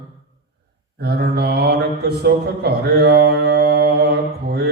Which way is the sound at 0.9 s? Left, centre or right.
Right.